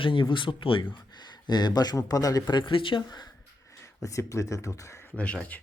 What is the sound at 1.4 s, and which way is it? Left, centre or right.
A man's voice, left.